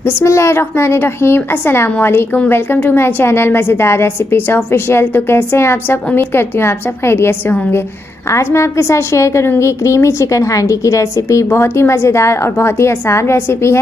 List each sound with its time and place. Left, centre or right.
0.0 s a woman's voice: left
11.4 s a woman's voice: left